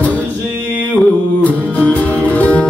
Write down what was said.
Mother, she will.